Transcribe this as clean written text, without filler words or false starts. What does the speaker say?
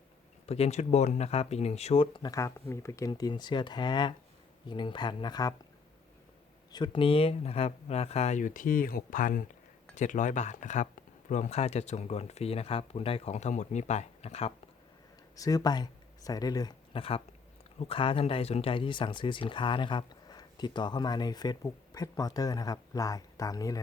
ประเก็นชุดบนนะครับอีก 1 ชุดนะครับ มีประเก็นตีนเสื้อแท้อีก 1 แผ่นนะครับ ชุดนี้นะครับราคาอยู่ที่ 6,700 บาทนะครับ รวมค่าจัดส่งด่วนฟรีนะครับ คุณได้ของทั้งหมดนี้ไปนะครับ ซื้อไปใส่ได้เลยนะครับ ลูกค้าท่านใดสนใจที่สั่งซื้อสินค้านะครับ ติดต่อเข้ามาใน Facebook เพชรมอเตอร์นะครับไลน์ตามนี้เลย